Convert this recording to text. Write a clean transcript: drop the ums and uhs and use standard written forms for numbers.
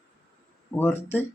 ഓർത്ത്.